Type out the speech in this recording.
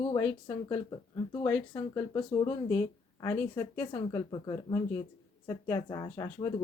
तू वाईट संकल्प सोडून दे आणि सत्यसंकल्प कर, म्हणजेच सत्याचा शाश्वत.